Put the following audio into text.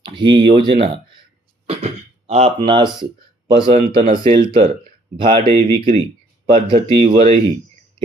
ही योजना आपणास पसंत नसेल तर भाडे विक्री पद्धतीवरही.